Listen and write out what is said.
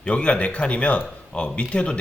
여기가 4칸이면 밑에도.